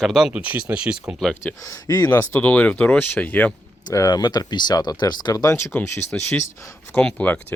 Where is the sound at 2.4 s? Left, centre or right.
Centre.